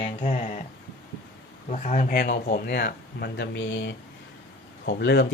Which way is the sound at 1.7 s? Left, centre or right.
Left.